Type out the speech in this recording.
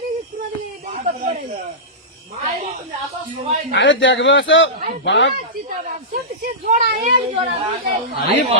আরে দেখবে আসো বাঘ। সে জোড়া, এক জোড়া, দুই। আরে।